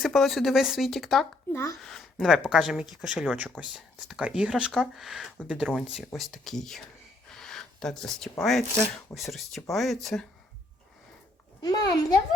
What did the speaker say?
Сипала сюди весь свій тік-так? Да. Давай покажемо, який кошельочок ось. Це така іграшка в бідронці. Ось такий. Так застібається, ось розстібається. Мам, давай.